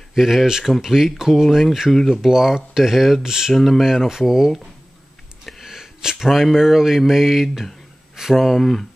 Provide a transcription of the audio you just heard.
It has complete cooling through the block, the heads, and the manifold. It's primarily made from